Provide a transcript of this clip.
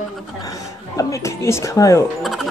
Lami kay guys kabayo.